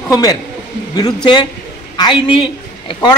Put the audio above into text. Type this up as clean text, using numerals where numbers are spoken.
অক্ষমের বিরুদ্ধে আইনি।